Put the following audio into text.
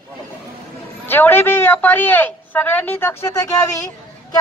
जेवढे बी व्यापारी आहे सगळ्यांनी दक्षता घ्यावी. की.